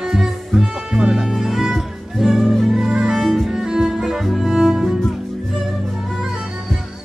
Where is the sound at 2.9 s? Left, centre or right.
Centre.